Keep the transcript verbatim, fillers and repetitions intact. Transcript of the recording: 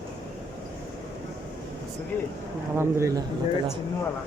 আলহামদুলিল্লাহ, আল্লাহ তাআলা।